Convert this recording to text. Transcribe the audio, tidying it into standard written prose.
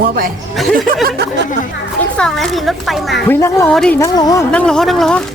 ไป อีก2 นาทีรถไฟมา เฮ้ยนั่งรอดินั่งรอ นั่งรอ นั่งรอ